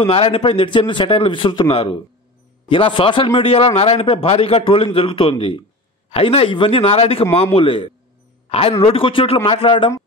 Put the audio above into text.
నారాయణపై నెటిజన్లు సెటైర్లు విసురుతున్నారు. ఇలా సోషల్ మీడియాలో నారాయణపై భారీగా ట్రోలింగ్ జరుగుతోంది. అయినా ఇవన్నీ నారాయణకి మామూలే. ఆయన నోటికొచ్చినట్లు మాట్లాడడం,